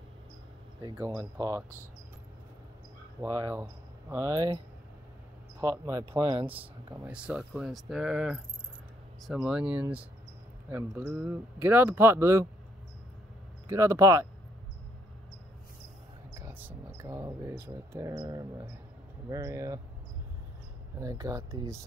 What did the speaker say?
They go in pots. While I pot my plants, I got my succulents there, some onions, and Blue. Get out of the pot, Blue. Get out of the pot. I got some agaves right there, my plumeria, and I got these.